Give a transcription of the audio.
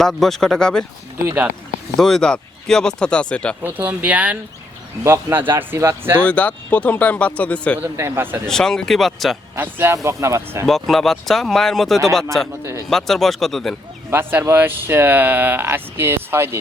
দাঁত বয়স কয়টা গাভীর? দুই দাঁত। দুই দাঁত। কি অবস্থাতে আছে এটা? প্রথম বিয়ান, বকনা জার্সি বাচ্চা। দুই দাঁত, প্রথম টাইম বাচ্চা দিছে। প্রথম টাইম বাচ্চা দিয়েছে। সঙ্গে কি বাচ্চা? আচ্ছা, বকনা বাচ্চা। বকনা বাচ্চা, মায়ের মতোই তো বাচ্চা। হ্যাঁ, মায়ের মতোই হয়েছে। বাচ্চার বয়স কতদিন? বাচ্চার বয়স আজকে 6 দিন।